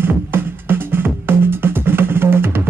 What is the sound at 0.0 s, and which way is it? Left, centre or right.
Music, right.